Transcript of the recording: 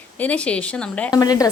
ഇതിന് ശേഷം നമ്മുടെ